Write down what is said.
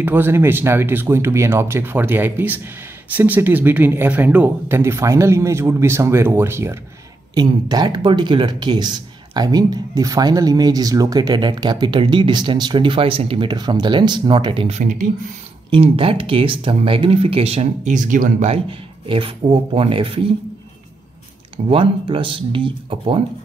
It was an image, now it is going to be an object for the eyepiece. Since it is between F and O, then the final image would be somewhere over here. In that particular case, I mean the final image is located at capital D distance 25 centimeter from the lens, not at infinity. In that case, the magnification is given by FO upon FE 1 plus D upon